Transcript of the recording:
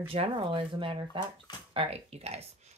General, as a matter of fact. All right, you guys.